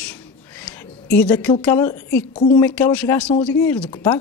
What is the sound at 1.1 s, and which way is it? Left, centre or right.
Speech, centre.